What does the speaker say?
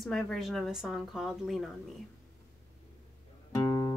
It's my version of a song called Lean On Me.